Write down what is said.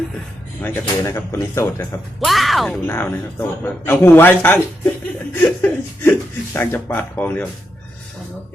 ไม่กระเทยนะครับ คนนี้โสดนะครับ ว้าว ดูหน้านะครับโสดมากเอาหูไว้ช่าง ช่างจะปาดคอเดียว